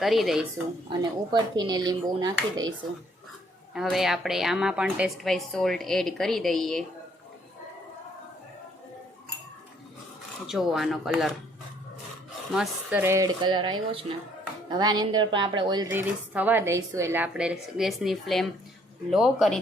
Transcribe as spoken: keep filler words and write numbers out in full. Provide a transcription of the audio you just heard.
કરી દઈશું અને ઉપરથી ને લીંબુ નાખી દઈશું. હવે આપણે આમાં પણ test wise salt add કરી દઈએ. જુઓ, આનો કલર મસ્ત રેડ કલર આવ્યો છે ને. હવે આની અંદર પણ આપણે ઓઇલ રિલીઝ થવા દઈશું, એટલે આપણે ગેસની ફ્લેમ લો કરી.